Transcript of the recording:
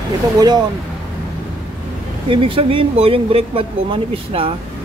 Ito po yun. Ibig sabihin po, yung brake pad po manipis na.